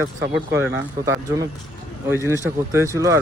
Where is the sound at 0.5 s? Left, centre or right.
Centre.